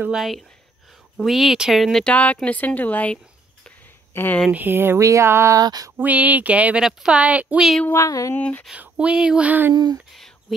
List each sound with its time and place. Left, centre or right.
0.1 s speech: centre
2.1 s a woman's voice: left
4.1 s speech: left
4.5 s speech: right
5.0 s a sound: right
5.6 s a sound: right
5.9 s speech: right
6.8 s speech: centre
7.2 s speech: right
7.9 s a sound: left
8.4 s a woman's voice: left
8.7 s speech: centre
9.5 s speech: right